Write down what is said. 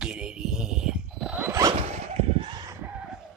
Get it in.